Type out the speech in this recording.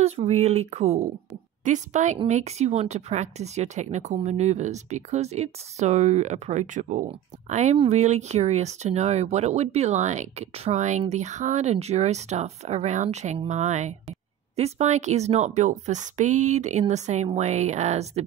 Was really cool. This bike makes you want to practice your technical maneuvers because it's so approachable. I am really curious to know what it would be like trying the hard enduro stuff around Chiang Mai. This bike is not built for speed in the same way as the